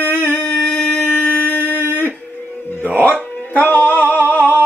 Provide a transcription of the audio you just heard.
だった。